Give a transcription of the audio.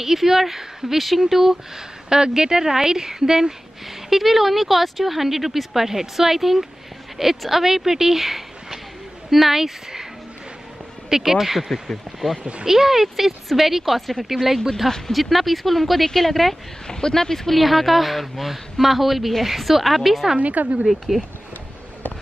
If you are wishing to get a ride, then it will only cost you 100 rupees per head. So I think it's a very pretty nice ticket. Cost effective, cost effective. Yeah, it's very cost effective. Like Buddha जितना peaceful उनको देख के लग रहा है, उतना peaceful यहाँ का माहौल भी है। सो आप भी सामने का व्यू देखिए।